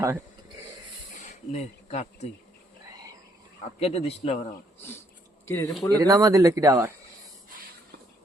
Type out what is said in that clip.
নে কাট তুই, হাত কেটে দিস না আবার আমার। কি রে, এটা নামা দিলে কিটা আবার?